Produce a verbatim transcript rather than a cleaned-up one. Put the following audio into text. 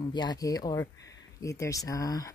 Biyahe or either sa.